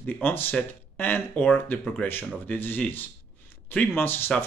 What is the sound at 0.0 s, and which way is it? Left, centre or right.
Speech, left.